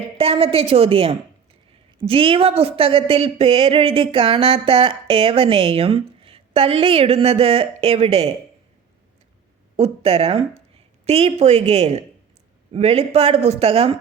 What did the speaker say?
എട്ടാമത്തെ ചോദ്യം, ജീവപുസ്തകത്തിൽ പേരെഴുതി കാണാത്ത ഏവനെയും തള്ളിയിടുന്നത് എവിടെ? ഉത്തരം തീപ്പൊയ്കയിൽ. വെളിപ്പാട് പുസ്തകം.